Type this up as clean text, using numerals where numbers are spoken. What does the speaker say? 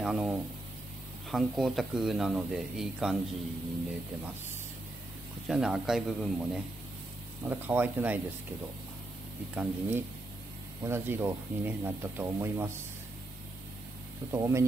半光沢なのでいい感じに塗れてます。こちらね、赤い部分もね、まだ乾いてないですけど、いい感じに同じ色に、ね、なったと思います。ちょっと多めに。